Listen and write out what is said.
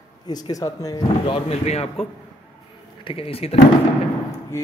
इसके साथ में ड्रॉर मिल रही है आपको, ठीक है। इसी तरीके से है। ये।